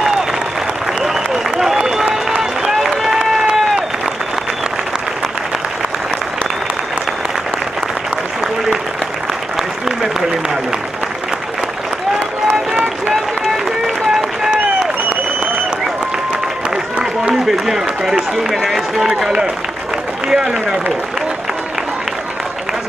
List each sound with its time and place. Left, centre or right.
1.0 s applause: centre
3.2 s run: centre
9.6 s applause: centre
16.7 s run: centre
18.5 s run: centre
20.2 s a sound: centre